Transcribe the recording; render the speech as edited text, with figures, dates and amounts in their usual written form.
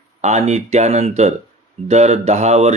आणि त्यानंतर दर 10 वर्ष.